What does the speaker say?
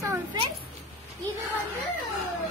Friends, இது வந்து.